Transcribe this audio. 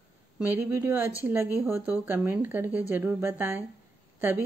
मेरी वीडियो अच्छी लगी हो तो कमेंट करके ज़रूर बताएं, तभी।